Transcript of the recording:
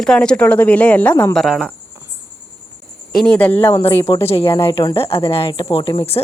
കാണിച്ചിട്ടുള്ളത് വിലയല്ല, നമ്പറാണ്. ഇനി ഇതെല്ലാം ഒന്ന് റീപോർട്ട് ചെയ്യാനായിട്ടുണ്ട്. അതിനായിട്ട് പോട്ടി മിക്സ്.